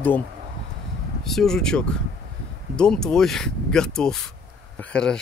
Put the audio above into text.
Дом. Все, жучок. Дом твой готов. Хорошо.